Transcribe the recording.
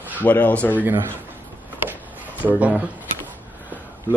What else are we gonna? So we're gonna.